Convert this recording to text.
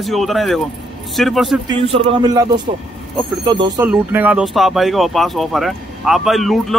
कबूतर है देखो, सिर्फ और सिर्फ 300 रुपये का मिल रहा है दोस्तों। और फिर तो दोस्तों लूटने का दोस्तों आप भाई का पास ऑफर है, आप भाई लूट लो।